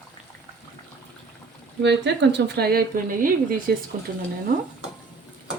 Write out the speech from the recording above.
ఇవైతే కొంచెం ఫ్రై అయిపోయినాయి, ఇవి తీసేసుకుంటున్నాను నేను.